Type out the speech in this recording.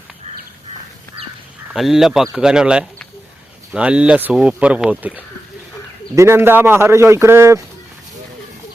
നല്ല പക്കുകനുള്ള നല്ല സൂപ്പർ പോത്ത്. ഇതിനെന്താ മഹർ ചോദിക്കണേ?